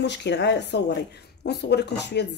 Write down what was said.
مشكل، غير صوري ونصور لكم شوية.